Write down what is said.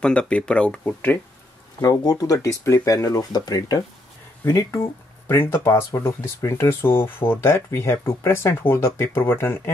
Open the paper output tray. Now go to the display panel of the printer. We need to print the password of this printer, so for that we have to press and hold the paper button.